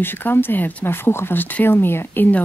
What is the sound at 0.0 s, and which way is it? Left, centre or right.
Speech, left.